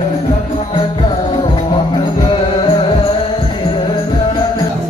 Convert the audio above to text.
(no speech)